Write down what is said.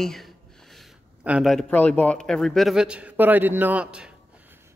And I'd have probably bought every bit of it, but I did not.